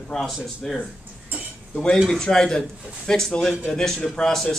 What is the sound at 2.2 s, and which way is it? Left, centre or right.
A man's voice, centre.